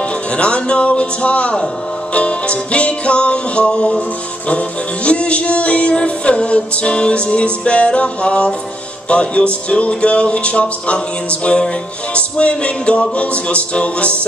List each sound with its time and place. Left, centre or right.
0.0 s music: left